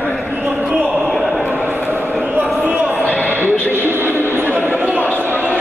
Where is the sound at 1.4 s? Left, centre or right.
Right.